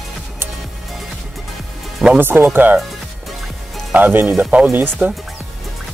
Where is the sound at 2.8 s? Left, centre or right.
Centre.